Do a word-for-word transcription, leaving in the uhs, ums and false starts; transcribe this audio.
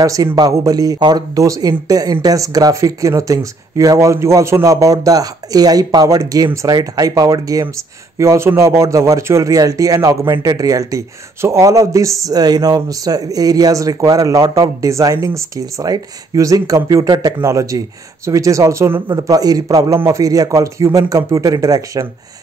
Have seen Bahubali or those int- intense graphic you know things. You have all you also know about the A I powered games, right? High powered games. You also know about the virtual reality and augmented reality. So all of these uh, you know areas require a lot of designing skills, right? Using computer technology. So which is also a problem of area called human computer interaction.